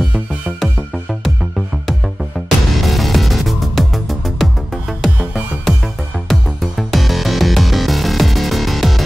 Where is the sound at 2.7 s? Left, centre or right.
Centre.